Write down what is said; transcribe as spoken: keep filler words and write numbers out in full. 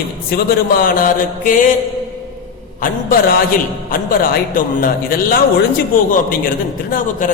சிவபெருமானாருக்கே அன்பராகில், அன்பர் ஆயிட்டோம்னா இதெல்லாம் ஒழிஞ்சு போகும் அப்படிங்கிறது திருநாவுக்கரசர்.